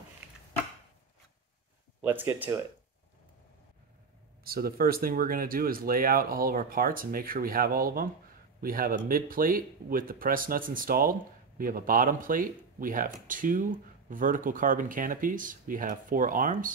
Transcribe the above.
Let's get to it. So the first thing we're going to do is lay out all of our parts and make sure we have all of them. We have a mid plate with the press nuts installed. We have a bottom plate. We have two vertical carbon canopies. We have four arms.